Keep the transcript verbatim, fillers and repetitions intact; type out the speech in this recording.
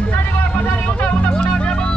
पछाडि गयो, पछाडि, उता उता।